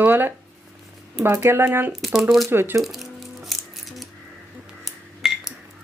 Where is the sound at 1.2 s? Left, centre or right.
Right.